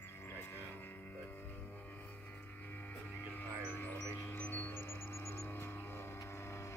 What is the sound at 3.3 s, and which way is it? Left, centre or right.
Music, left.